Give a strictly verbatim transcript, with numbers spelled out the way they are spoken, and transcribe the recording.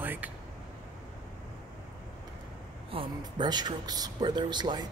Like um, brushstrokes where there was light.